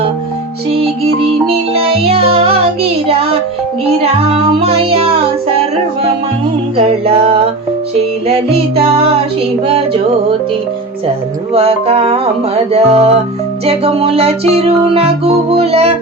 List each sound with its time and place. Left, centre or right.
1.7 s music: right
4.6 s music: right
6.7 s music: right
11.5 s music: right